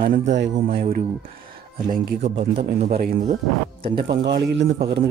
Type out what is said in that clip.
ആനന്ദദായകവുമായ ഒരു ലൈംഗിക ബന്ധം എന്ന് പറയുന്നത് തൻ്റെ പങ്കാളിയിൽ നിന്ന് പകർന്നു.